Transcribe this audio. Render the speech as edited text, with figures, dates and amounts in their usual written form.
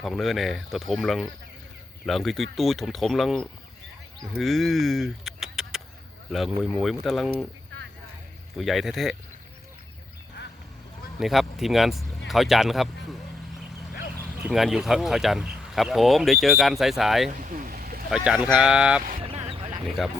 ของเนื้อแน่ตัวทมลัง เหลืองคือตุยตุยถมถมลัง ฮือ เหลืองมวยมวยมันตะลัง ตัวใหญ่แท้ๆ นี่ครับทีมงานเขาจันทร์ครับ ทีมงานอยู่เขาจันทร์ครับผมเดี๋ยวเจอกันสายๆ เขาจันทร์ครับ นี่ครับ